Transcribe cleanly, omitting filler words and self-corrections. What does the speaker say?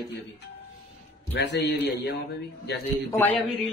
थी अभी, वैसे ही एरिया ही है वहाँ पे भी जैसे। तो भाई अभी रील।